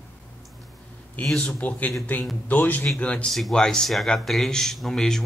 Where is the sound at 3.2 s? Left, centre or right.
Centre.